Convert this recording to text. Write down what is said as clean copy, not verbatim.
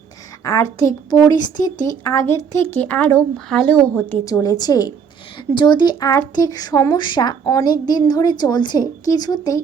আর্থিক পরিস্থিতি আগের থেকে আরও ভালো হতে চলেছে। যদি আর্থিক সমস্যা অনেক দিন ধরে চলছে, কিছুতেই।